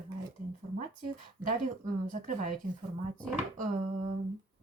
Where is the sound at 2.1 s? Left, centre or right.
Right.